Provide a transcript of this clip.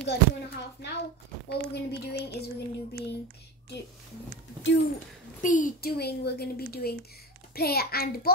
We got 2.5 now. What we're going to be doing is we're going to be doing player and bot.